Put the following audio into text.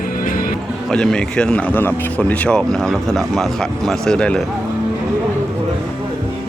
ก็จะมีเครื่องหนังสำหรับคนที่ชอบนะครับ ลักษณะมาขายมาซื้อได้เลย